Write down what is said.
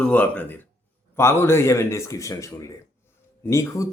বলবো আপনাদের, পাগল হয়ে যাবেন ডেসক্রিপশন শুনলে। নিখুঁত।